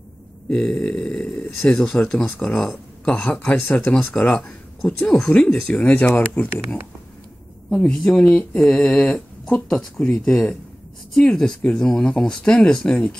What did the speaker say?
製造されてますから、が開始されてますから、こっちの方が古いんですよね、ジャガールクルトよりも。まあ、でも非常に、凝った作りで、スチールですけれども、なんかもうステンレスのように。